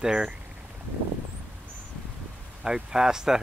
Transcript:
There. Out past the